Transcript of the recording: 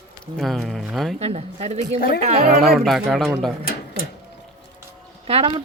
ആ. കണ്ട കരുതിക്ക് മുട്ട. കാടമുട്ട, കാടമുട്ട. കാടമുട്ട.